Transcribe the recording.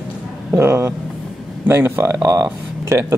Magnify off. Okay, that's